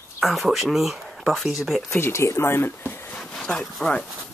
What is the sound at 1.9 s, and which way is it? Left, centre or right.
Speech, left.